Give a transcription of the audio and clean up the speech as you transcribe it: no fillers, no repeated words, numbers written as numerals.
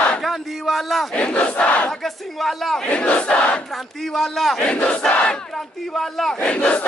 गांधी वाला हिंदुस्तान, भगत सिंह वाला हिंदुस्तान, क्रांति वाला हिंदुस्तान, क्रांति वाला हिंदुस्तान।